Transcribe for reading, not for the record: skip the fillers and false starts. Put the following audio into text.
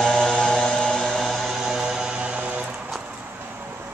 (no speech)